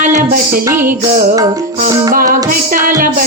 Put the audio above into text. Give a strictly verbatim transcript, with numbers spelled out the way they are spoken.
बसली ग, आंबा घटाला.